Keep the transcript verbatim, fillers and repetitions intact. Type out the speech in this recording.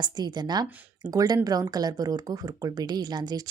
ಜಾಸ್ತಿ ಇದನ್ನು golden brown colour ಬರೋವರೆಗೂ ಹುರ್ಕೊಳ್ಬೇಡಿ, ಇಲ್ಲಾಂದರೆ.